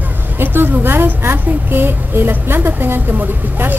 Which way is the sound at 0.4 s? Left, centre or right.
Right.